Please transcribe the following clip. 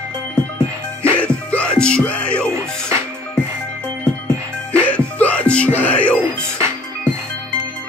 Hit the trails. Hit the trails.